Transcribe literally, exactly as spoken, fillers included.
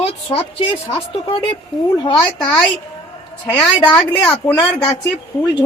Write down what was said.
সবচেয়ে স্বাস্থ্যকর ফুল হয়, তাই ছায়ায় রাখলে আপনার গাছে ফুল।